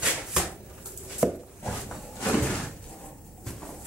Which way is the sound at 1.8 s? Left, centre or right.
Centre.